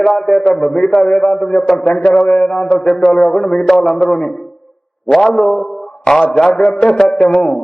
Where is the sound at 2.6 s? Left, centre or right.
Centre.